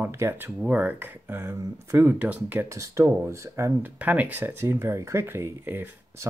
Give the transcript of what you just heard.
get to work, food doesn't get to stores, and panic sets in very quickly if